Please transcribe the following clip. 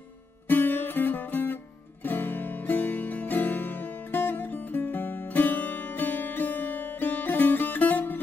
(no speech)